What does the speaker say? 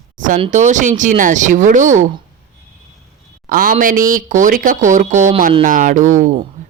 సంతోషించిన శివుడు ఆమెని కోరిక కోరుకోమన్నాడు.